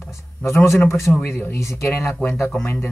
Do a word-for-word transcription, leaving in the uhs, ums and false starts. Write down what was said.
Nos vemos en un próximo vídeo y si quieren la cuenta, comenten.